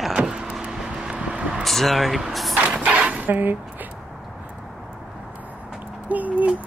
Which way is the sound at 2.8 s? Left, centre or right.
Right.